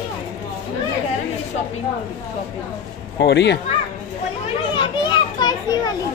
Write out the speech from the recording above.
Shopping हो रही है। ये भी है स्पाइसी वाली।